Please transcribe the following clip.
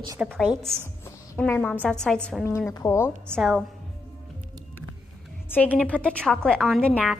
The plates, and my mom's outside swimming in the pool. So you're gonna put the chocolate on the napkin.